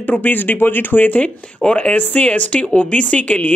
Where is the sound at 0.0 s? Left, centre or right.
Left.